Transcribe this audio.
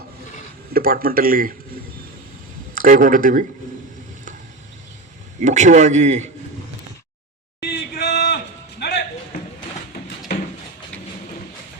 ಡಿಪಾರ್ಟ್ಮೆಂಟಲ್ಲಿ ಕೈಗೊಂಡಿದ್ದೀವಿ. ಮುಖ್ಯವಾಗಿ ಶೀಘ್ರ ನಡೆ.